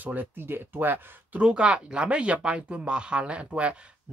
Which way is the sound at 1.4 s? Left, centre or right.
Right.